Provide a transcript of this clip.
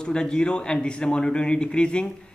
To the 0, and this is a monotonically decreasing.